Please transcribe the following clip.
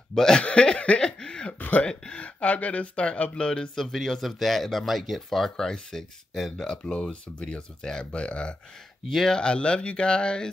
But I'm going to start uploading some videos of that, and I might get Far Cry 6 and upload some videos of that. But yeah, I love you guys.